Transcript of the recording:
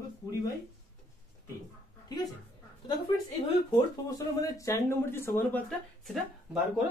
20/3, ঠিক আছে? তো দেখো ফ্রেন্ডস, এইভাবে ফোর্থ প্রপোর্শনাল মানে 4 নম্বর যে সমানুপাতটা সেটা বার করা।